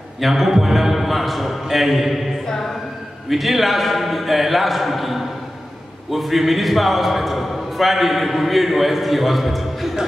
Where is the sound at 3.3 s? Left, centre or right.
Centre.